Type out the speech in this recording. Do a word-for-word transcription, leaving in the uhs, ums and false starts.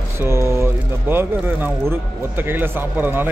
So இந்த பர்கரை நான் ஒரு ஒத்த கையில் சாப்பிட்றதுனால.